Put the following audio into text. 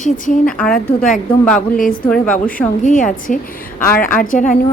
এসেছেন। আরাধ্য তো একদম বাবুর লেজ ধরে বাবুর সঙ্গেই আছে, আর আরজা রানীও।